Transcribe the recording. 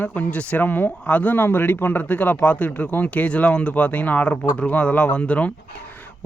கொஞ்சம் சிரமம். அதுவும் நம்ம ரெடி பண்ணுறதுக்கெல்லாம் பார்த்துக்கிட்டு இருக்கோம். கேஜெல்லாம் வந்து பார்த்திங்கன்னா ஆர்டர் போட்டிருக்கோம், அதெல்லாம் வந்துடும்.